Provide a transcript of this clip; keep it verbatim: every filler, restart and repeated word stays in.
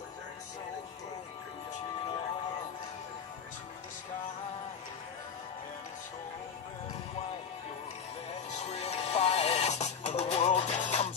So bright, reaching up to the sky, and it's open wide, you're electrified, and the world comes.